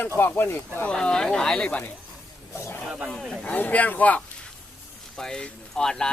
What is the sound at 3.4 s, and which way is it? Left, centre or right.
Speech, left.